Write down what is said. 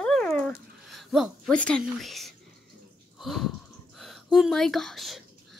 Whoa, what's that noise? Oh my gosh.